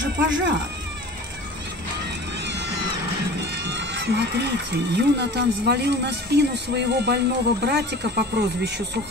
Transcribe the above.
Пожар. Смотрите, Юнатан взвалил на спину своего больного братика по прозвищу.